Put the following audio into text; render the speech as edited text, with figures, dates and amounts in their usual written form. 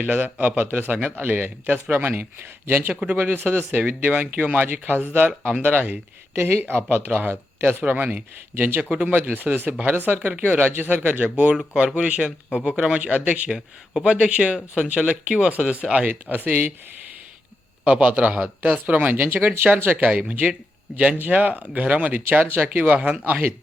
महिला अपात्र सांगण्यात आलेले आहे. त्याचप्रमाणे ज्यांच्या कुटुंबातील सदस्य विद्यमान किंवा माजी खासदार, आमदार आहेत, तेही अपात्र आहात. त्याचप्रमाणे ज्यांच्या कुटुंबातील सदस्य भारत सरकार किंवा राज्य सरकारच्या बोर्ड, कॉर्पोरेशन, उपक्रमाचे अध्यक्ष, उपाध्यक्ष, संचालक किंवा सदस्य आहेत, असेही अपात्र आहात. त्याचप्रमाणे ज्यांच्याकडे चार चाकी आहे, म्हणजे ज्यांच्या घरामध्ये चार चाकी वाहन आहेत.